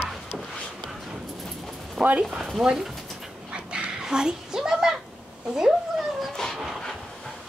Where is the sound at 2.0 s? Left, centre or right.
Right.